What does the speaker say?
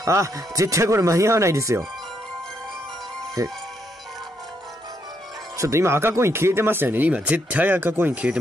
あ、絶対これ間に合わないですよ。ちょっと今赤コイン消えてましたよね。今絶対赤コイン消えて。